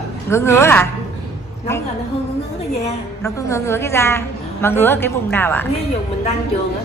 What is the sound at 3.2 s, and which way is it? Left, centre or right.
A woman's voice, centre.